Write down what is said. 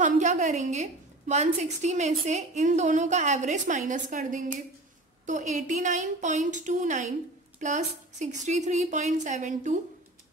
हम क्या करेंगे, 160 में से इन दोनों का एवरेज माइनस कर देंगे, तो 89.29 प्लस 63.72।